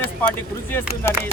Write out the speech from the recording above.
Party కృషి చేస్తుందని.